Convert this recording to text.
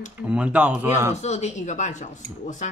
我们到时候因为我设定1个半小时，我三。